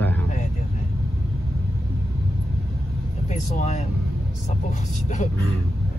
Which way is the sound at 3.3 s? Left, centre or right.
Left.